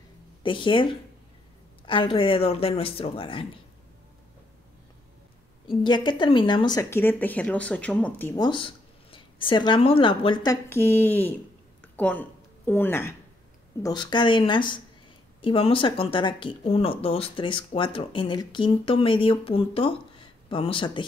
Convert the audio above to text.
Tejer alrededor de nuestro guarani. Ya que terminamos aquí de tejer los 8 motivos, cerramos la vuelta aquí con una, dos cadenas y vamos a contar aquí 1, 2, 3, 4. En el quinto medio punto vamos a tejer.